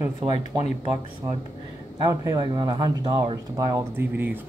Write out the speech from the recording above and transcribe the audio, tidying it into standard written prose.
For like 20 bucks, like I would pay like around $100 to buy all the DVDs.